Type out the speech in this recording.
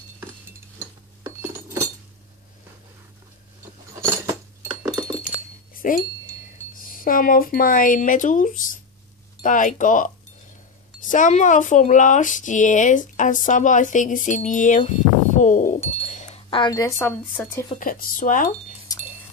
See? Some of my medals that I got. Some are from last year's and some I think is in year 4. And there's some certificates as well.